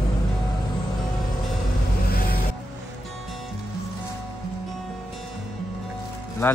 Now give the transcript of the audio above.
Là.